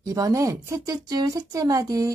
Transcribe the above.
이번엔 셋째 줄 셋째 마디.